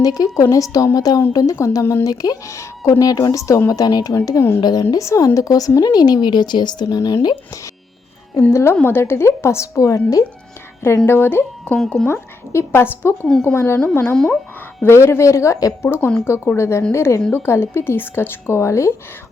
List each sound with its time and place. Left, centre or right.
0.0 s a woman's voice: left
2.0 s speech: left
3.0 s speech: left
4.1 s a woman's voice: left
4.6 s speech: left
6.9 s speech: left
8.4 s a woman's voice: left
11.0 s a woman's voice: left